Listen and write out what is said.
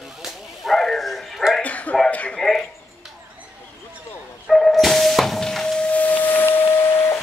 Riders ready, watch your gate.